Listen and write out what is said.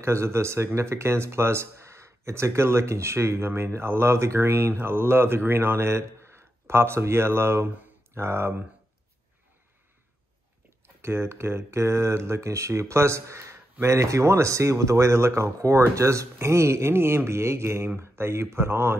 Because of the significance, plus it's a good looking shoe. I mean, I love the green. I love the green on it. Pops of yellow. Good, good, good looking shoe. Plus, man, if you want to see what the way they look on court, just any NBA game that you put on.